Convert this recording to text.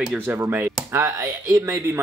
Figures ever made. It may be my